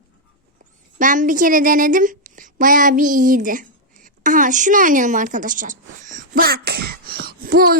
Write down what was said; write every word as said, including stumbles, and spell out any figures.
Ben bir kere denedim. Bayağı bir iyiydi. Aha, şunu oynayalım arkadaşlar. Bak. Bu.